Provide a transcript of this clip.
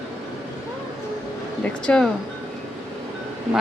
দেখছো?